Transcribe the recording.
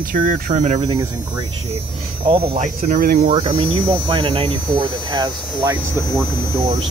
Interior trim and everything is in great shape. All the lights and everything work. I mean, you won't find a 94 that has lights that work in the doors.